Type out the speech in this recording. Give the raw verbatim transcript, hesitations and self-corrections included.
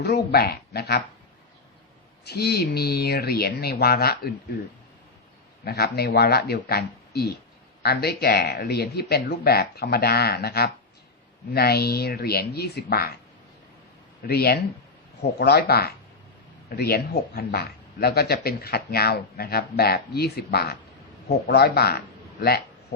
รูปแบบนะครับ ที่มีเหรียญในวาระอื่นๆนะครับ ในวาระเดียวกันอีก อันได้แก่เหรียญที่เป็นรูปแบบธรรมดานะครับ ในเหรียญยี่สิบ บาท เหรียญหกร้อย บาท เหรียญหกพัน บาท แล้วก็จะเป็นขัดเงานะครับ แบบ ยี่สิบ บาท หกร้อย บาท และ